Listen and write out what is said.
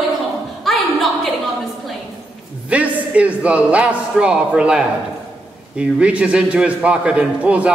Going home. I am not getting on this plane. This is the last straw for Ladd. He reaches into his pocket and pulls out.